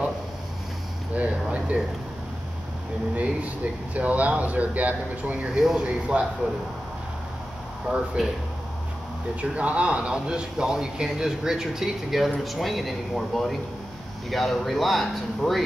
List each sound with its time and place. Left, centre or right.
1.1 s a sound: right
3.2 s speech: right
5.5 s speech: centre
5.8 s speech: right
7.9 s speech: right
9.4 s speech: right; by 15.6 s centre